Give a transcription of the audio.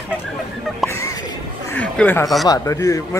ก็เลยหา3 บาทโดยที่ไม่